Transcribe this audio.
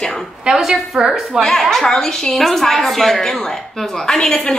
Down. That was your first wine bag? Yeah, Charlie Sheen's Tiger Blood Gimlet. That was last year. I mean, it's been